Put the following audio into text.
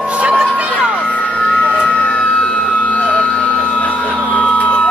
Shut the feet off!